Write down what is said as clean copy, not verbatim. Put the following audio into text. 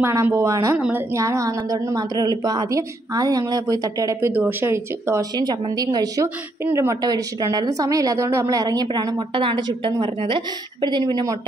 കാണാൻ പോവാണ് നമ്മൾ. ഞാനും ആനന്ദോടനും മാത്രമേ ഉള്ളൂ ഇപ്പോൾ. ആദ്യം ഞങ്ങൾ പോയി തട്ടുകടയിൽ പോയി ദോശ കഴിച്ചു, ദോശയും ചമ്മന്തിയും കഴിച്ചു. പിന്നെ ഒരു മുട്ട മേടിച്ചിട്ടുണ്ടായിരുന്നു. സമയമില്ലാത്തതുകൊണ്ട് നമ്മൾ ഇറങ്ങിയപ്പോഴാണ് മുട്ട താണ്ട് ചുട്ടെന്ന് പറഞ്ഞത്. അപ്പോഴത്തേനും പിന്നെ മുട്ട.